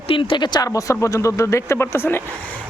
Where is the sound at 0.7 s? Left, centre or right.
Left.